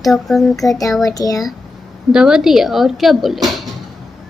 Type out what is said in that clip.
Doctor का दवा दिया। दवा दिया और क्या बोले?